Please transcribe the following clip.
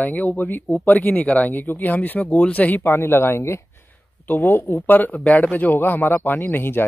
वो भी ऊपर की नहीं कराएंगे, क्योंकि हम इसमें गोल से ही पानी लगाएंगे तो वो ऊपर बेड पे जो होगा हमारा पानी नहीं जाएगा।